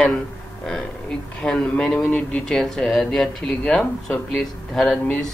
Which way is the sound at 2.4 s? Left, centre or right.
Centre.